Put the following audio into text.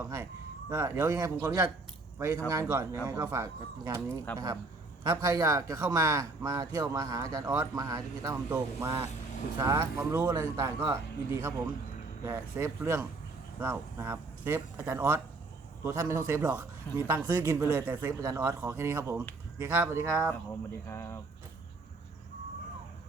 ให้ก็เดี๋ยวยังไงผมขออนุญาตไปทำงานก่อนยังไงก็ฝากงานนี้นะครับ ครับใครอยากจะเข้ามามาเที่ยวมาหาอาจารย์ออสมาหาอาจารย์ตั้มคำโตมาศึกษาความรู้อะไรต่างๆ ก็ยินดีครับผมแต่ save เรื่องเหล้านะครับ save อาจารย์ออส ตัวท่านไม่ต้อง save หรอก มีตังค์ซื้อกินไปเลยแต่ save อาจารย์ออสขอแค่นี้ครับผมโอเคครับสวัสดีครับ ครับผมสวัสดีครับ